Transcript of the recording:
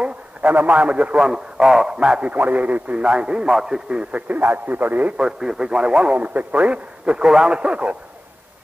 And their mind would just run Matthew 28, 18, 19, Mark 16, 16, Acts 2:38, 1 Peter 3:21, Romans 6:3. Just go round the circle.